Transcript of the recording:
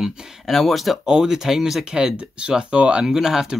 And I watched it all the time as a kid, so I thought I'm gonna have to